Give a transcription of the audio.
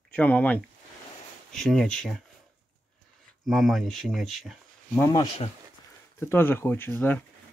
Че, мамань? Щенячья. Маманя щенячья. Мамаша, ты тоже хочешь, да?